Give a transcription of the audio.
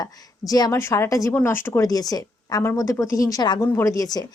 যে আমার সারাটা জীবন নষ্ট করে দিয়েছে, আমার মধ্যে প্রতিহিংসার আগুন ভরে দিয়েছে।